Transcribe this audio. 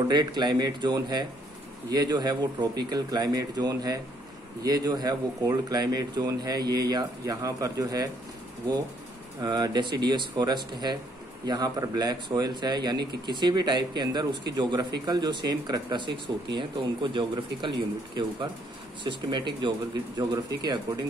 Moderate climate zone है, ये जो है वो tropical climate zone है, ये जो है वो cold climate zone है, ये या यहाँ पर जो है वो डेसिडियस फॉरेस्ट है, यहाँ पर ब्लैक सॉइल्स है। यानी कि किसी भी टाइप के अंदर उसकी ज्योग्राफिकल जो सेम करैक्टरिस्टिक्स होती हैं तो उनको ज्योग्राफिकल यूनिट के ऊपर सिस्टमेटिक ज्योग्राफी के अकॉर्डिंग।